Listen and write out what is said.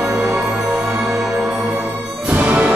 (no speech)